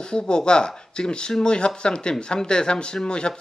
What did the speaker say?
후보가 지금 실무협상팀 3대3 실무협상.